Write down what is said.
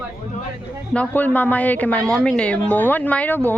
નકુલ મામાએ કે મારી મમ્મીને બહુ જ માર્યો, બહુ.